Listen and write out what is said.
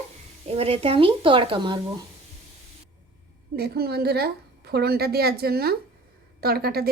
এবার এতে আমি তড়কা মারবো। দেখুন বন্ধুরা, ফোড়নটা দেওয়ার জন্য তড়কাটা।